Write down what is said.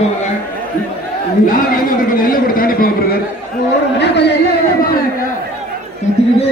போங்க. லாங்ல இருந்து வந்து கொஞ்சம் எல்லை கூட தாண்டி போங்க பிரதர். கொஞ்சம் எல்லாம் வெளியே போங்க. கத்திக்கிட்டே.